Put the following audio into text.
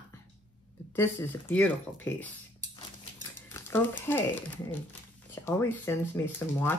But this is a beautiful piece. Okay, she always sends me some watch.